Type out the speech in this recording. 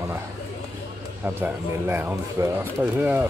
Want to have that in my lounge, but I suppose, yeah,